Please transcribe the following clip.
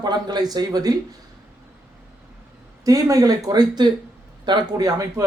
பலன்களை செய்வதில் தீமைகளை குறைத்து தரக்கூடிய அமைப்பு.